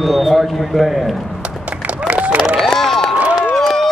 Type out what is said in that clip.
Marching Band. Yeah.